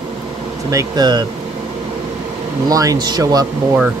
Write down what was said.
To make the lines show up more.